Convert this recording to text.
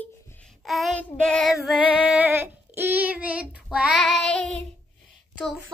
I never even tried to.